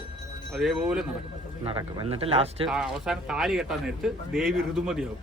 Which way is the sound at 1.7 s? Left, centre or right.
Centre.